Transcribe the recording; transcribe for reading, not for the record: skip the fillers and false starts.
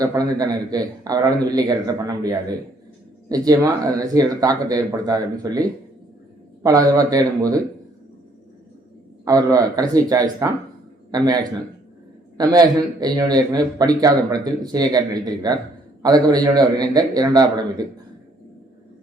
குழந்தை தானே இருக்குது, அவரால் இந்த வில்லி கேரக்டர் பண்ண முடியாது, நிச்சயமாக அது ரசிகர்களிடம் தாக்கத்தை ஏற்படுத்தாது அப்படின்னு சொல்லி பல விதமாக தேடும்போது அவரோட கடைசி சாய்ஸ் தான் ரம்யா கிருஷ்ணன். ரம்யா கிருஷ்ணன் ரஜினியோட ஏற்கனவே படிக்காத படத்தில் சிறிய கேரக்டர் நடித்திருக்கிறார். அதுக்கப்புறம் ரஜினியோட அவர் இணைந்த இரண்டாவது படம் இது.